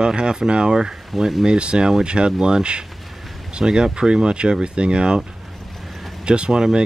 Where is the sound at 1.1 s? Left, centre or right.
Centre.